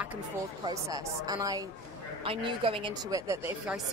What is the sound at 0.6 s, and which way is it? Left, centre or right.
A woman's voice, centre.